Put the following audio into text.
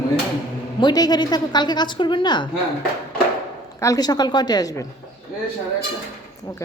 মইটা এখানেই থাকুক, কালকে কাজ করবেন না? হ্যাঁ। কালকে সকাল কয়টায় আসবেন? এই 8:30। ওকে।